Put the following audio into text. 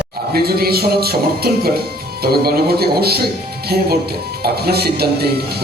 আপনি যদি এই সনদ সমর্থন করেন, তবে গণভোটে অবশ্যই হ্যাঁ ভোট দেন। আপনার সিদ্ধান্তেই।